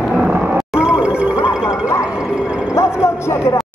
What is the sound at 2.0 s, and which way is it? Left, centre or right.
Music, centre.